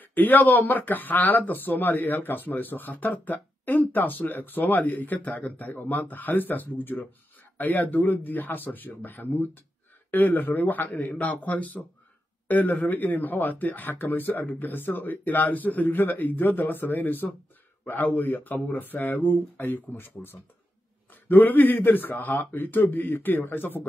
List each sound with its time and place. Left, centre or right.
0.0 s speech: left